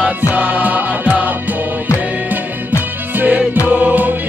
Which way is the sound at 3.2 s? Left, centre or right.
Right.